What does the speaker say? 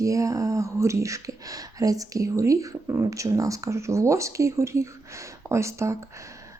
Є горішки. Грецький горіх, чи в нас кажуть волоський горіх, ось так.